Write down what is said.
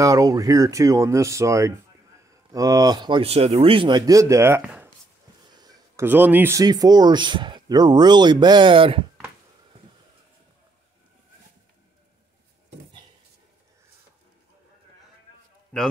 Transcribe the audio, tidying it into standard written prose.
Out over here too on this side. Like I said, the reason I did that, because on these C4s, they're really bad. Now